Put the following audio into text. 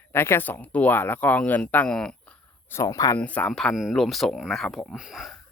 ได้แค่ 2 ตัวแล้วก็เงินตั้ง 2,000 3,000 รวมส่งนะครับผม